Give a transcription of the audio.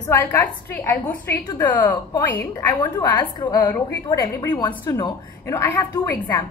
So I'll go straight to the point. I want to ask Rohit what everybody wants to know. You know, I have two examples.